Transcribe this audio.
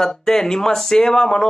ಶ್ರದ್ಧೆ, ನಿಮ್ಮ ಸೇವಾ ಮನೋ.